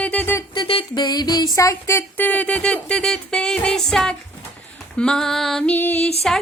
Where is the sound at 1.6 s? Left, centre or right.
Left.